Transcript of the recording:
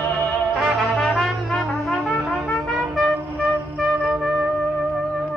(no speech)